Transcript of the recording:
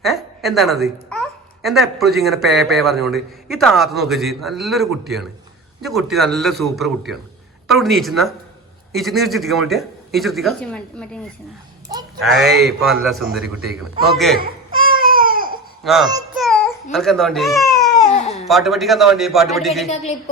എന്താണത്? എന്താ എപ്പോഴും ഇങ്ങനെ പേ പേ പറഞ്ഞുകൊണ്ട്? ഈ താത്ത നോക്ക് ജി, നല്ലൊരു കുട്ടിയാണ്. ഈ കുട്ടി നല്ല സൂപ്പർ കുട്ടിയാണ്. ഇപ്പൊ ഇവിടെ നീച്ചുന്നാ നീച്ചിർത്തിക്കാൻ വേണ്ടിയാ നീച്ചിർത്തിക്ക. ഏയ്, ഇപ്പൊ നല്ല സുന്ദരി കുട്ടിയായിക്കണ്. നോക്കേ. ആ, അനക്ക് എന്താ വേണ്ടി? പാട്ട് പട്ടിക്ക് എന്താ വേണ്ടി? പാട്ട് പട്ടിക്ക്. ക്ലിപ്പ്.